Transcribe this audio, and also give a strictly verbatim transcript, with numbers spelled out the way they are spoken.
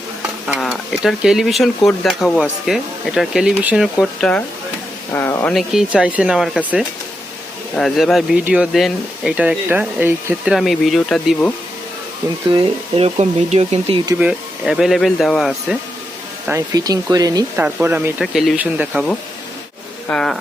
এটার calibration code দেখাবো আজকে। এটার ক্যালিব্রেশনের কোডটা অনেকেই চাইছেন আমার কাছে যে ভাই ভিডিও দেন এটার একটা, এই ক্ষেত্রে আমি ভিডিওটা দিব, কিন্তু এরকম ভিডিও কিন্তু ইউটিউবে অ্যাভেলেবেল দেওয়া আছে। তাই আমি ফিটিং করে নিই, তারপর আমি এটা ক্যালিব্রেশন দেখাবো।